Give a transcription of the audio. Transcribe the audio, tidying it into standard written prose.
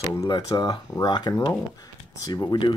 So let's rock and roll. See what we do.